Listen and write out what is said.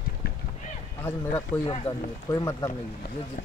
आज मेरा कोई योगदान नहीं है, कोई मतलब नहीं है। ये।